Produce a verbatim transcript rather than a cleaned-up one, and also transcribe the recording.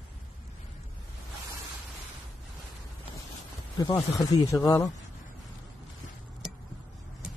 الإضاءات الخلفية شغالة.